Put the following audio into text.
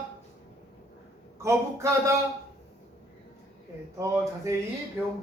거북하다. 더 자세히 배워.